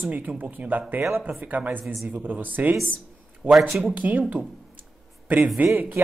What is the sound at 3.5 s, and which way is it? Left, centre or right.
Speech, centre.